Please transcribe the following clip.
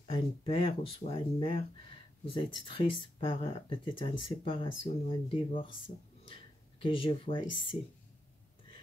Un père ou soit une mère. Vous êtes triste par peut-être une séparation ou un divorce que je vois ici.